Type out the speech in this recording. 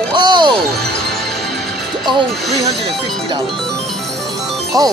Oh! Oh, $360. Oh.